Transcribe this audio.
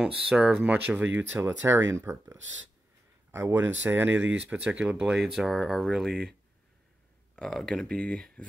Serve much of a utilitarian purpose. I wouldn't say any of these particular blades are really going to be